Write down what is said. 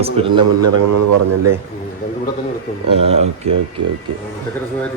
ഹോസ്പിറ്റലിന്റെ മുന്നിറങ്ങണമെന്ന് പറഞ്ഞല്ലേ? Okay okay okay.